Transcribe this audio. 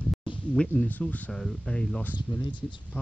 Whitton is also a lost village. It's